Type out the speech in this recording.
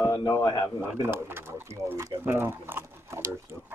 No, I haven't. I've been out here working all week. I've been on the computer, so.